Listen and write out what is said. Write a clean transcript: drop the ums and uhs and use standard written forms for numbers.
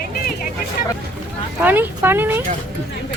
पानी पानी नहीं।